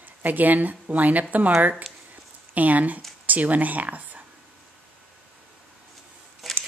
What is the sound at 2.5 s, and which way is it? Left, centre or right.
Speech, right.